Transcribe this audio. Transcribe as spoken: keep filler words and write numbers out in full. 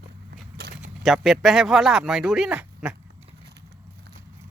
จับเป็ดไปให้พ่อลาบหน่อยดูดินะนะ